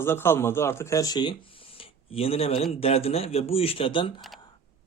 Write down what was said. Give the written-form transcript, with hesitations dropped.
Kalmadı. Artık her şeyi yenilemenin derdine ve bu işlerden.